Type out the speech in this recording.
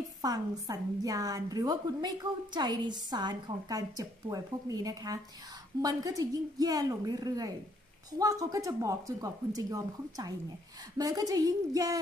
ฟังสัญญาณ หรือว่าคุณไม่เข้าใจในสารของการเจ็บป่วยพวกนี้นะคะ มันก็จะยิ่งแย่ลงเรื่อยๆ เพราะว่าเขาก็จะบอกจนกว่าคุณจะยอมเข้าใจไง มันก็จะยิ่งแย่